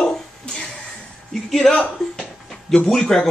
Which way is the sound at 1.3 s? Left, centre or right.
Centre.